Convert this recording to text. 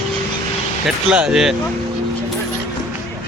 કેટલા છે?